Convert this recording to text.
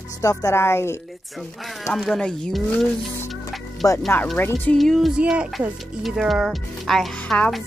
Stuff that I'm gonna use but not ready to use yet, because either I have